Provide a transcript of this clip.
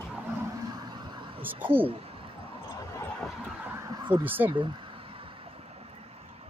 It's cool for December.